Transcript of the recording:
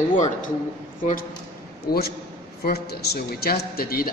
Word to first, so we just delete.